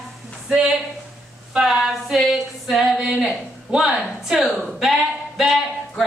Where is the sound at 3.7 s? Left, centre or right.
Centre.